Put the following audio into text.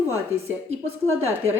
І поскладати.